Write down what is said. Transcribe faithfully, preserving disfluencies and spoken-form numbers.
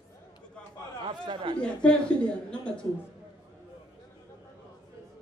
After that. Perfidian, Perfidian, number two.